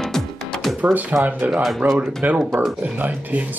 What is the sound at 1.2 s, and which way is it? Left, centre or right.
Speech, right.